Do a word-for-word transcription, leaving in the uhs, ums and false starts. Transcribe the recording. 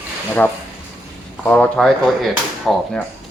นะครับ พอเราใช้ตัวเอทขอบเนี่ย